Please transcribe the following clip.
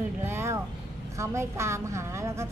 แล้ว เขาไม่ตามหาแล้วก็